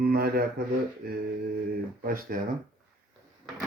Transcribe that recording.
Bununla alakalı başlayalım.